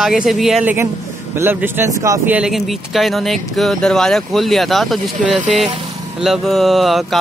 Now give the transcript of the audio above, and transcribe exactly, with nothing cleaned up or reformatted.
आगे से भी है, लेकिन मतलब डिस्टेंस काफ़ी है, लेकिन बीच का इन्होंने एक दरवाज़ा खोल दिया था, तो जिसकी वजह से मतलब।